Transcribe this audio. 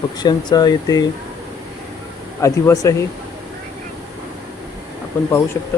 पक्ष्यांचा येथे अधिवास आहे, आपण पाहू शकता.